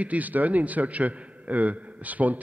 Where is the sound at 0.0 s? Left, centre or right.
Right.